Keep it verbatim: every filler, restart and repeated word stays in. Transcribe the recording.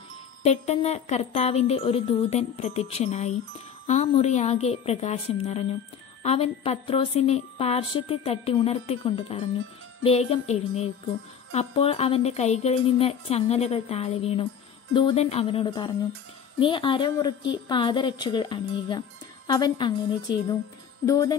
പെട്ടെന്ന് കർത്താവിന്റെ ഒരു ദൂതൻ പ്രത്യക്ഷനായി. ആ മുറിയാകെ പ്രകാശം നിറഞ്ഞു. അവൻ പത്രോസിനെ പാർശ്വത്തിൽ തട്ടി ഉണർത്തിക്കൊണ്ട് പറഞ്ഞു, വേഗം എഴുന്നേൽക്കൂ. അപ്പോൾ അവന്റെ കൈകളിൽ നിന്ന് ചങ്ങലകൾ താഴെ വീണു. ദൂതൻ അവനോട് പറഞ്ഞു, നീ അരമുറുക്കി പാദരക്ഷകൾ അണിയുക. അവൻ അങ്ങനെ ചെയ്തു. ദൂതൻ